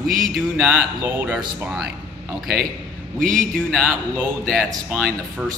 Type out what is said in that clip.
We do not load our spine, okay? We do not load that spine the first